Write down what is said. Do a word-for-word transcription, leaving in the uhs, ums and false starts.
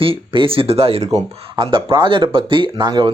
பேசிட்டு தான் இருக்கோம். அந்த ப்ராஜெக்டை பற்றி நாங்கள் வந்து.